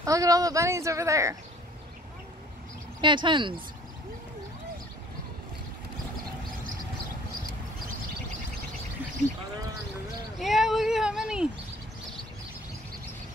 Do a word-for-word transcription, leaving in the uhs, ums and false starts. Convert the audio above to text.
Oh, look at all the bunnies over there. Yeah, tons. Yeah, look at how many.